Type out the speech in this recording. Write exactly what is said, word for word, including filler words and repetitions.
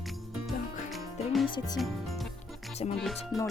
Так, три місяці. Це, мабуть, нуль.